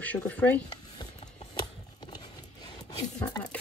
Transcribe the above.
Sugar-free. In fact, that